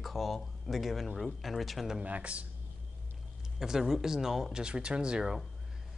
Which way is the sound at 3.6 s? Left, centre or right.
Centre.